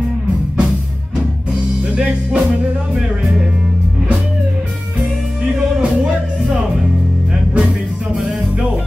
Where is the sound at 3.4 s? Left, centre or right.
Centre.